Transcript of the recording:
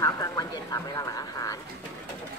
ช้ากลางวันเย็น3เวลาหลังอาหาร